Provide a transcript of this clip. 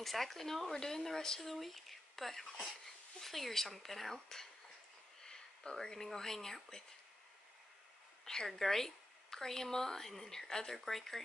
Exactly know what we're doing the rest of the week, but we'll figure something out. But we're gonna go hang out with her great grandma and then her other great.